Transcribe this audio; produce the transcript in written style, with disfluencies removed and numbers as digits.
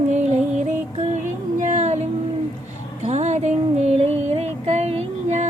ഏറെ കൊഴിഞ്ഞാലും കാതങ്ങളേറെ കഴിഞ്ഞാലും.